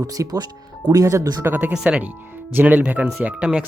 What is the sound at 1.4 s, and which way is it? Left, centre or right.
Speech, right.